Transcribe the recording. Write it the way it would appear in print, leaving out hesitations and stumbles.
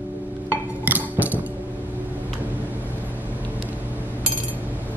(no speech)